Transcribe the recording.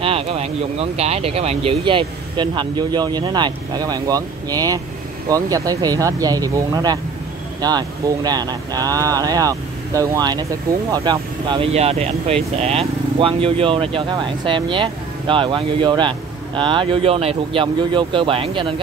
Các bạn dùng ngón cái để các bạn giữ dây trên thành yoyo như thế này và các bạn quấn nhé, quấn cho tới khi hết dây thì buông nó ra. Rồi buông ra nè, đó, thấy không? Từ ngoài nó sẽ cuốn vào trong. Và bây giờ thì anh Phi sẽ quăng yoyo ra cho các bạn xem nhé. Rồi quăng yoyo ra. Đó, yoyo này thuộc dòng yoyo cơ bản cho nên.